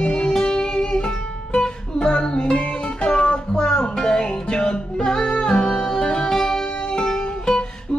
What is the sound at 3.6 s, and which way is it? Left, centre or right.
Music, centre.